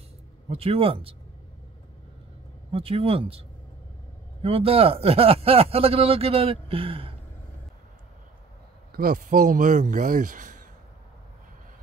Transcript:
What do you want? What do you want? You want that? Look at it, looking at it. Look at that full moon, guys.